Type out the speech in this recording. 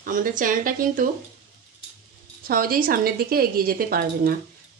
আমাদের চ্যানেলটা কিন্তু সহজেই সামনের দিকে এগিয়ে যেতে পারবে না।